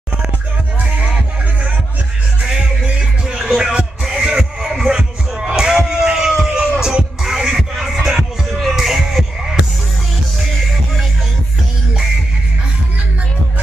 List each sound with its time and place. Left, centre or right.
2.4 s music: centre
3.4 s speech: centre
3.7 s music: centre
5.6 s a sound: centre
6.8 s music: centre